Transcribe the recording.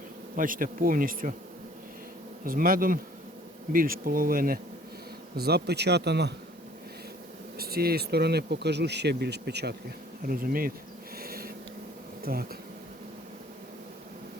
Бачите, повністю з медом, більш половини запечатано. З цієї сторони покажу ще більш печатки. Розумієте? Так.